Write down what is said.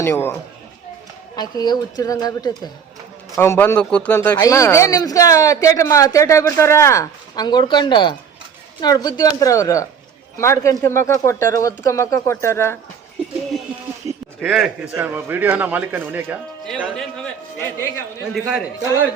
ನೀವು? ಆಕೆಗೆ ಹುಚ್ಚಿರ್ದಂಗೆ ಆಗ್ಬಿಟ್ಟೈತೆ. ಅವ್ನು ಬಂದು ಕೂತ್ಕೊಂಡ ತಕ್ಷಣ 5 ನಿಮಿಷ ತೇಟ ತೇಟ ಆಗ್ಬಿಡ್ತಾರ ಹಂಗೆ ಹೊಡ್ಕೊಂಡು. ನೋಡಿ, ಬುದ್ಧಿವಂತರ ಅವರು. ಮಾಡ್ಕೊಂಡ್ ತಿಂಬಕ ಕೊಟ್ಟಾರ, ಒದ್ಕೊಂಬಕ ಕೊಟ್ಟಾರ. ये इसका वीडियो है ना, मालिक का नहीं क्या? दिखा रहे।